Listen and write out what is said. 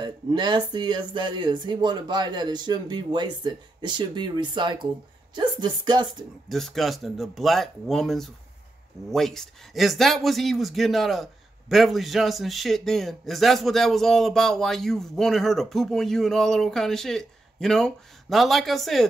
Nasty as that is. He want to buy that. It shouldn't be wasted. It should be recycled. Just disgusting. Disgusting. The black woman's waste. Is that what he was getting out of Beverly Johnson shit then? Is that what that was all about? Why you wanted her to poop on you and all that old kind of shit? You know? Now, like I said,